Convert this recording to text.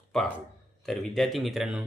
पाहू. तर विद्यार्थी मित्रांनो.